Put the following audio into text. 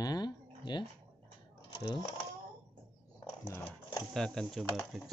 Ya. Tuh. Nah, kita akan coba periksa.